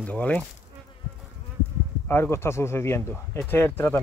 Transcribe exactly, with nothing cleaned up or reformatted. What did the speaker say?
¿Vale? Algo está sucediendo. Este es el tratamiento.